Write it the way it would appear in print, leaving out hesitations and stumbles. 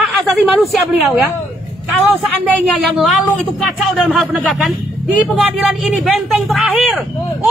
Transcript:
Asasi manusia beliau ya. Kalau seandainya yang lalu itu kacau dalam hal penegakan, di pengadilan ini benteng terakhir.